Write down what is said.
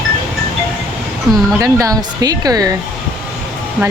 Magandang speaker.